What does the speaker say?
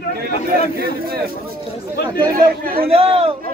كاين.